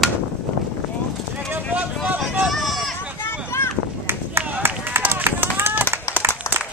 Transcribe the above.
Yeah, up, up, up, up.